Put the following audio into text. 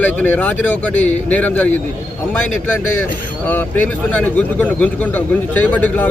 అవుతున్నాయి. రాత్రి ఒకటి నేరం జరిగింది. అమ్మాయిని ఎట్లా అంటే ప్రేమిస్తున్నాను గుంజుకుంటా చేయబట్టి.